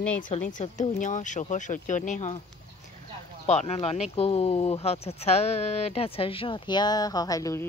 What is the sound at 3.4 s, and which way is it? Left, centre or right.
Speech, left.